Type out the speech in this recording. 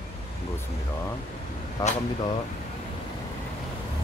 그렇습니다. 다 갑니다.